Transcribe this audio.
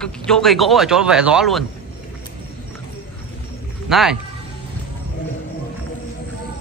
Chỗ cây gỗ ở chỗ về gió luôn. Này.